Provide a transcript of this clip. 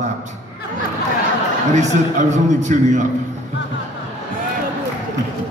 Clapped. And he said, I was only tuning up.